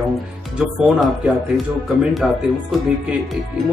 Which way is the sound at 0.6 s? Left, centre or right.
Centre.